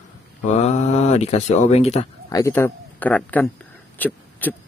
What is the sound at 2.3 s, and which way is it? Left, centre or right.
A man's voice, centre.